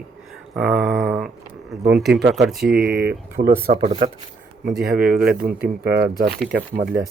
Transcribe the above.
2-3 प्रकारची फुलं सापडतात. म्हणजे ह्या वेगवेगळ्या 2-3 जाती त्यामधल्या.